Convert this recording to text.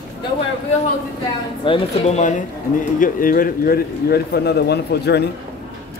Don't worry, we'll hold it down. Right, Mr. Bomani? And you ready for another wonderful journey?